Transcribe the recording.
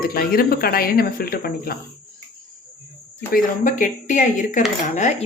இரும்பு கடாயிலே நம்ம ஃபில்டர் பண்ணிக்கலாம். இப்போ இது ரொம்ப கெட்டியாக இருக்கிறதுனால.